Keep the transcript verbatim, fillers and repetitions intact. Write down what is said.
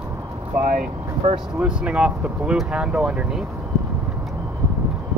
by first loosening off the blue handle underneath.